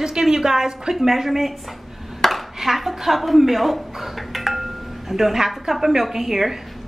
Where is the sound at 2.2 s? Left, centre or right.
Centre.